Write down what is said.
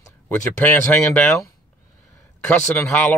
With your pants hanging down, cussing and hollering.